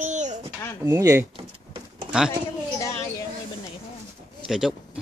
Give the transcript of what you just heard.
Muốn gì? Hả? Chờ chút.